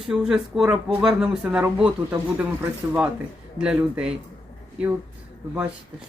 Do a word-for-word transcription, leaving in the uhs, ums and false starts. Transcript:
Що вже скоро повернемося на роботу та будемо працювати для людей. І от ви бачите,